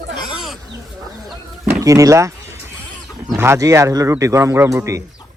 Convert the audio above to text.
কি নিলা? ভাজি আর হলো রুটি, গরম গরম রুটি।